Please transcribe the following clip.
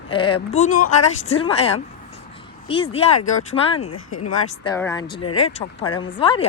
Bunu araştırmayan biz diğer göçmen üniversite öğrencileri, çok paramız var ya.